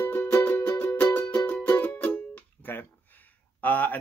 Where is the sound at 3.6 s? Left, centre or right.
Left.